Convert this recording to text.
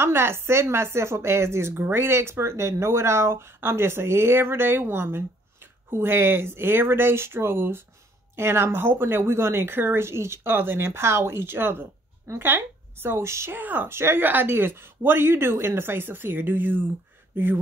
I'm not setting myself up as this great expert that know it all. I'm just an everyday woman who has everyday struggles, and I'm hoping that we're going to encourage each other and empower each other. Okay? So share your ideas. What do you do in the face of fear? Do you